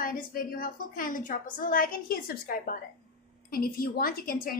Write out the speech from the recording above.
Find this video helpful, kindly drop us a like and hit subscribe button. And if you want, you can turn